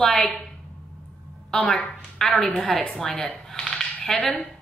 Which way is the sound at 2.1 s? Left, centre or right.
Centre.